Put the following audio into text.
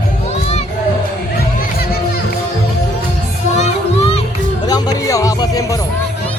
બધા આમ ભરી જાઓ. હા, બસ એમ ભરો.